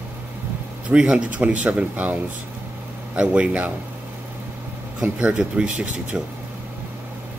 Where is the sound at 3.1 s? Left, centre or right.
Centre.